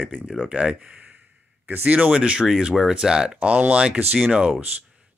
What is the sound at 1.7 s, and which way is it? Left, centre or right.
Speech, right.